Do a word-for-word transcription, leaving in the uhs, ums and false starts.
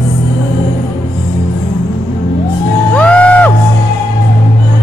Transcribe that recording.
Woo!